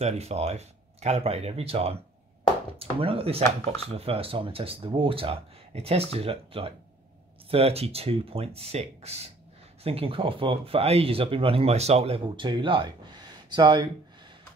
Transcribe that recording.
35, calibrated every time. And when I got this out of the box for the first time and tested the water, it tested at like 32.6. Thinking, oh, for ages I've been running my salt level too low. So